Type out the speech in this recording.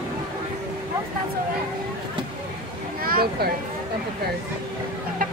That was not so bad. Go-karts, bumper cars.